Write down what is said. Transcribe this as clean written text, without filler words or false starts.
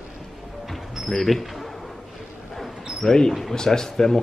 Maybe. Right, what's this? Thermal.